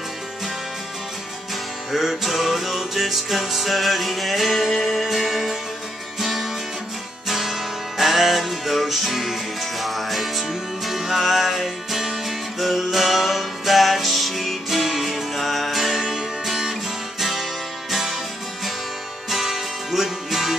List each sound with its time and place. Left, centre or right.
1.9 s music: centre
17.2 s music: centre
19.3 s music: centre